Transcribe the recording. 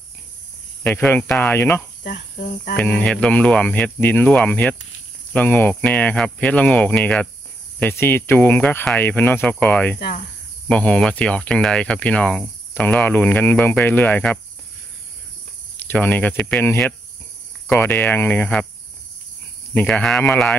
ได้เคิ่งตาอยู่เนาะ จ้ะ เคิ่งตา เป็นเห็ดรวมๆ เห็ดดินรวม เห็ดละโงกแน่ครับ เห็ดละโงกนี่ก็ได้สี่จูมกับไข่เพิ่นเนาะสาวก้อย จ้ะ บ่ฮู้ว่าสิออกจั่งใดครับพี่น้อง ต้องรอลุ้นกันเบิ่งไปเรื่อยครับ ช่วงนี้ก็สิเป็นเห็ดกอแดงนี่ครับ นี่ก็หามาหลาย